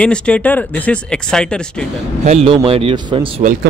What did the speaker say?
Main stator, this is exciter stator. Hello my dear friends, welcome.